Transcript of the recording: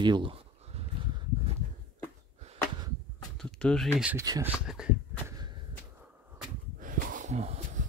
Виллу. Тут тоже есть участок.